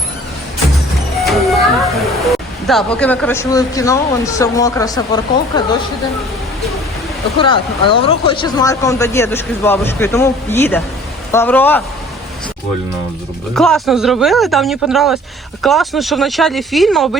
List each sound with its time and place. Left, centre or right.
1.2 s music: centre
2.2 s speech: centre
7.3 s speech: centre
13.6 s speech: centre